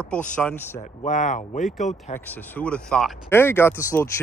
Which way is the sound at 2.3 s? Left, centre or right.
Centre.